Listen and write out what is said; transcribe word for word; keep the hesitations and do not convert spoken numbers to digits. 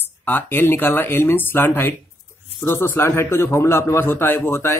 L निकालना, L means slant height. तो दोस्तों स्लांट हाइट का जो फॉर्मूला अपने पास होता है वो होता है।